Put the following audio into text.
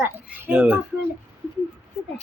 Evet. Bak böyle.